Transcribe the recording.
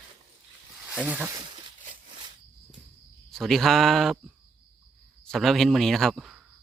ไปนะครับ สวัสดีครับ สำหรับเห็นวันนี้นะครับ